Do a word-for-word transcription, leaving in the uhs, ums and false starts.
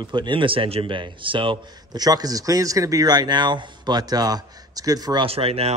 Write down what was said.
Putting in this engine bay. So the truck is as clean as it's gonna be right now, but uh, it's good for us right now.